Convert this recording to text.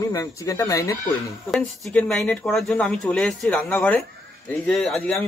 আমি চিকেনটা ম্যারিনেট করে নিই। তো friends, chicken marinate করার জন্য আমি চলে এসেছি রান্নাঘরে। এই যে আজকে আমি